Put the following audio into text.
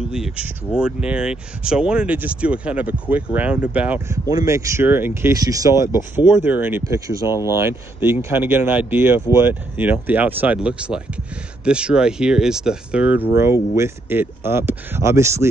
Extraordinary. So I wanted to just do a kind of a quick roundabout. Want to make sure, in case you saw it before there are any pictures online, that you can kind of get an idea of what, you know, the outside looks like. This right here is the third row with it up. Obviously,